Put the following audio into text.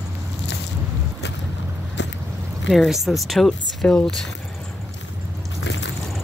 There's those totes filled.